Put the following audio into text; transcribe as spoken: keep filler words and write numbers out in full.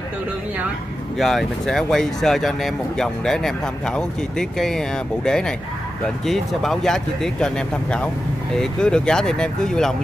Tương đương với nhau á. Rồi mình sẽ quay sơ cho anh em một vòng để anh em tham khảo chi tiết cái bộ đế này. Rồi anh Chí sẽ báo giá chi tiết cho anh em tham khảo. Thì cứ được giá thì anh em cứ vui lòng.